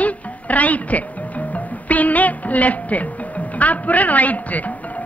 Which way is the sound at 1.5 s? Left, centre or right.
Left.